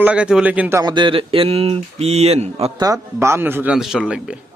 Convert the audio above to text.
লাগাইতে হলে কিন্তু আমাদের NPN অর্থাৎ 5200 ট্রানজিস্টর লাগবে।